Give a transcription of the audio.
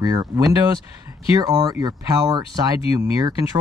Rear windows. Here are your power side view mirror controls.